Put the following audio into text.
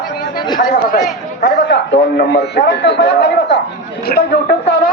खाली बसा साहेब, खाली बसा. 2 नंबर. जरा कृपया खाली बसा. इथं युट्यूब चालू.